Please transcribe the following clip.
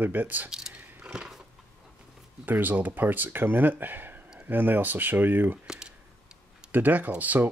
Bits. There's all the parts that come in it, and they also show you the decals. So